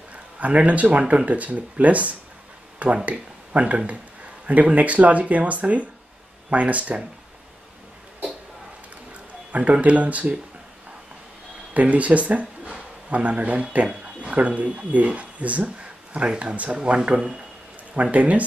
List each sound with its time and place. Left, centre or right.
0.1 s speech: right
9.5 s speech: right
11.7 s speech: right